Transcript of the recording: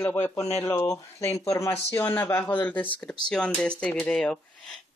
Le voy a poner la información abajo de la descripción de este video.